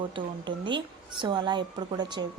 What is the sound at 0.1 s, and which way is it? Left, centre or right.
A woman's voice, centre.